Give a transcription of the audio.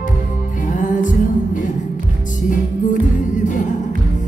다정한 친구들과.